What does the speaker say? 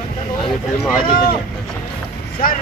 आगे फिल्म आज ही बजे।